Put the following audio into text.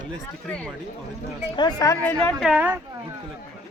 ಅಲ್ಲೇ ಸ್ಟಿಕರಿಂಗ್ ಮಾಡಿ ಅವರಿಂದ ದುಡ್ಡು ಕಲೆಕ್ಟ್ ಮಾಡಿ.